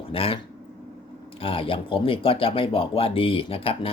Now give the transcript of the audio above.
นะ อย่างผมนี่ก็จะไม่บอกว่าดีนะครับนะ